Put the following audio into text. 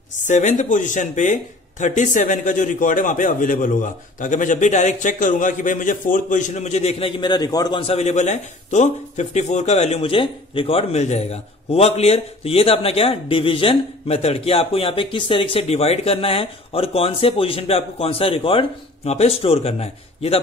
Seventh position पे 37 का जो रिकॉर्ड है वहां पे अवेलेबल होगा। तो अगर मैं जब भी डायरेक्ट चेक करूंगा कि भाई मुझे फोर्थ पोजीशन में मुझे देखना है कि मेरा रिकॉर्ड कौन सा अवेलेबल है, तो 54 का वैल्यू मुझे रिकॉर्ड मिल जाएगा। हुआ क्लियर? तो ये था अपना क्या डिवीजन मेथड, कि आपको यहाँ पे किस तरीके से डिवाइड करना है और कौन से पोजीशन पे आपको कौन सा रिकॉर्ड वहां पे स्टोर करना है। ये था।